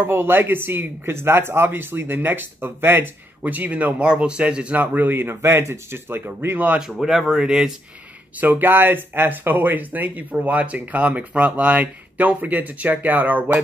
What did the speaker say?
Marvel Legacy, because that's obviously the next event, which even though Marvel says it's not really an event, it's just like a relaunch or whatever it is. So guys, as always, thank you for watching Comic Frontline. Don't forget to check out our website.